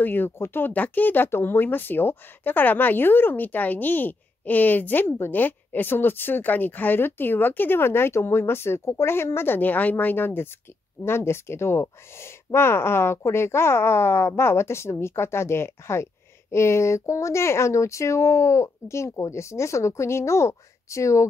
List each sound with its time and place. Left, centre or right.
0.0 s speech: left